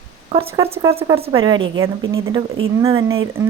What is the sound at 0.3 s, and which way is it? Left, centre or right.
Speech, right.